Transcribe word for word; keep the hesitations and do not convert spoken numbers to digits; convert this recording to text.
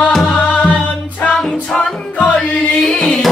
장천 걸리.